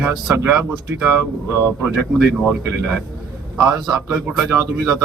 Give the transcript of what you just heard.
ह्या सगळ्या गोष्टी त्या प्रोजेक्टमध्ये इन्व्हॉल्व्ह केलेल्या आहेत. आज अक्कलकोटला जेव्हा तुम्ही जाता.